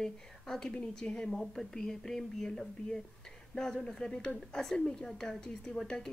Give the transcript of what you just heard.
आंखें भी नीचे हैं, मोहब्बत भी है, प्रेम भी है, लव भी है, नाज और नखरा भी है। तो असल में क्या था चीज़ थी, वो था कि।